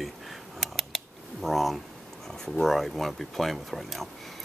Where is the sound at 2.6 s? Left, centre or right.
Centre.